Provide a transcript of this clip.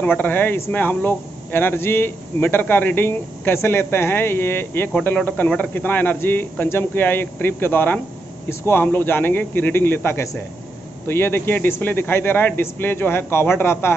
Converter है, इसमें हम लोग एनर्जी मीटर का रीडिंग कैसे लेते हैं, ये एक hotel water converter कितना एनर्जी कंज्यूम किया है एक ट्रिप के दौरान, इसको हम लोग जानेंगे कि रीडिंग लेता कैसे है। तो ये देखिए डिस्प्ले दिखाई दे रहा है, डिस्प्ले जो है कवर्ड रहता।